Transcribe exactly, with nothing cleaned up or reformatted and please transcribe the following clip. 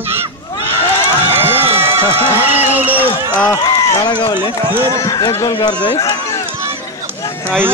डाँडा गाउँले एक गोल गर्दै अहिले।